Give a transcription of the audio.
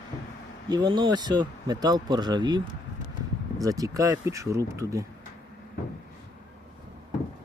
І воно ось, метал поржавів, затікає під шуруп туди.